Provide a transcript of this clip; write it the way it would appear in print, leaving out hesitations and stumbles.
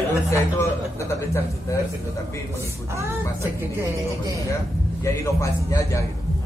Terus saya itu tetap di Changcuters gitu, tapi mengikuti masa kini gitu. Maksudnya ya inovasinya aja gitu.